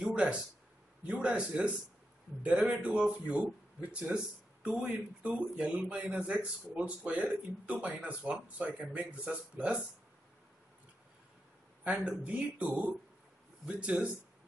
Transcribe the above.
U dash. U dash is derivative of u, which is 2 into L minus x whole square into minus 1. So I can make this as plus. And V2, which is